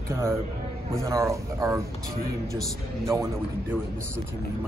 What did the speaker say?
Kind of within our team, just knowing that we can do it. This is a team that you might